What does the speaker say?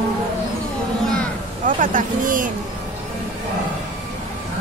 Oh, patahin.